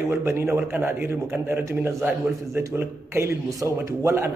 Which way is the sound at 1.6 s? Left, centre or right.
Right.